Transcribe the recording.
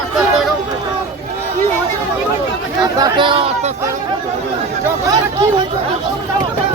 আস্তে আস্তে আস্তে আস্তে।